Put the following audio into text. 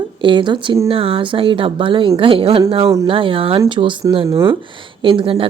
ఏదో చిన్న ఆశ, ఈ డబ్బాలో ఇంకా ఏమన్నా ఉన్నాయా అని చూస్తున్నాను. ఎందుకంటే.